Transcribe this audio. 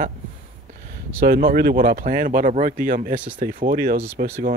So not really what I planned, but I broke the SST40 that was supposed to go